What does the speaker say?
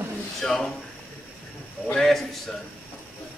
Sean, I want to ask you, son.